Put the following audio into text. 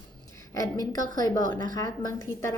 แอดมินก็เคยบอกนะคะ บางทีตาร